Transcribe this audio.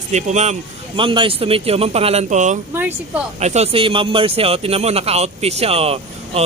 Di po, ma'am. Ma'am, nice to meet you. Ma'am, pangalan po? Mercy po. Ay, so si Ma'am Mercy, oh, tinan mo, naka-outfit siya, oh. Oh.